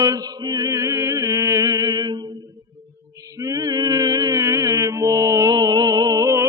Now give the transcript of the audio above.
Și.